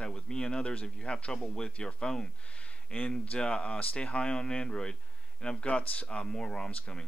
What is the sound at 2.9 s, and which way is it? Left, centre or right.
Speech, left.